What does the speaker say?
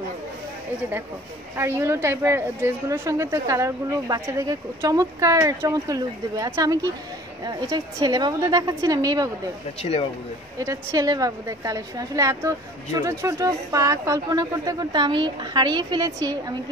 এই যে দেখো, আর ইয়েলো টাইপের ড্রেসগুলোর সঙ্গে তো কালারগুলো বাচ্চাদেরকে চমৎকার চমৎকার লুক দেবে। আচ্ছা, আমি কি এটা ছেলে বাবুদের দেখাচ্ছি না মেয়ে বাবুদের? ছেলে বাবুদের। এটা ছেলে বাবুদের কালেকশন। আসলে এত ছোট ছোট পা কল্পনা করতে করতে আমি হারিয়ে ফেলেছি, আমি।